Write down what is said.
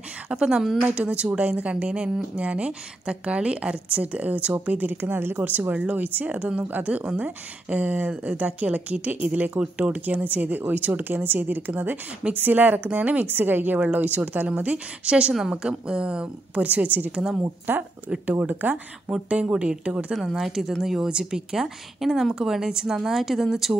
അപ്പോൾ നന്നായിട്ടൊന്ന് ചൂടായിന്ന് കണ്ടതിന് ഞാൻ തക്കാളി അരച്ച് ചോപ്പ് ചെയ്തിരിക്കുന്ന അതിൽ കുറച്ച് വെള്ളം ഒഴിച്ച് അത് ഒന്ന് ഇതാക്കി ഇളക്കിയിട്ട് ഇതിലേക്ക് ഇട്ട് കൊടുക്കുകയാണ് ഒഴിച്ചു കൊടുക്കുകയാണ് ചെയ്തിരിക്കുന്നത്. മിക്സിയിൽ അരക്കുന്നതാണ്, മിക്സി കഴുകിയ വെള്ളം ഒഴിച്ചു കൊടുത്താലും മതി. ശേഷം നമുക്ക് പൊരിച്ച് വെച്ചിരിക്കുന്ന മുട്ട ഇട്ട് കൊടുക്കുക. മുട്ടയും കൂടി ഇട്ട് കൊടുത്ത് നന്നായിട്ട് ഇതൊന്ന് യോജിപ്പിക്കുക. ഇനി നമുക്ക് വേണ്ടതെന്ന് വെച്ചാൽ നന്നായിട്ട് ഇതൊന്ന്